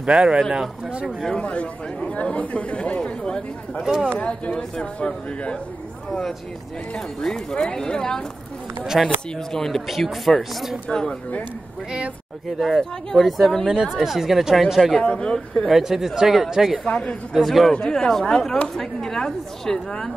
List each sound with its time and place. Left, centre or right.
0.0 s speech: right
1.3 s speech: left
6.0 s speech: centre
9.0 s speech: centre
10.9 s speech: centre
12.5 s speech: centre
13.7 s speech: centre
15.0 s speech: centre
15.7 s speech: centre
16.8 s speech: left
17.3 s speech: centre
17.7 s speech: centre